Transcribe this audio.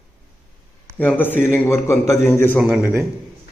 ఇదంతా ceiling work అంతా change చేసి ఉందండి ఇది.